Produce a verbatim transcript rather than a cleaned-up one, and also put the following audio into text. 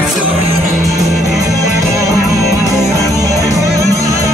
(no speech)